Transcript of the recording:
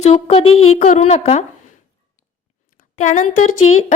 चूक कधीही करू नका. त्यानंतरची.